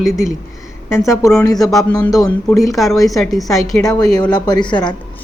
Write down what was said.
दिली. त्यांचा पुरवणी जबाब नोंदवून पुढील कारवाईसाठी सायखेडा व येवला परिसरात.